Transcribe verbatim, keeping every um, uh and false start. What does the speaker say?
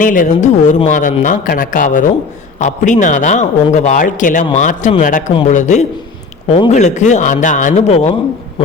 இன்னையிலிருந்து ஒரு மாதம் தான் கணக்காக வரும். அப்படின்னா தான் உங்கள் வாழ்க்கையில் மாற்றம் நடக்கும் பொழுது உங்களுக்கு அந்த அனுபவம்.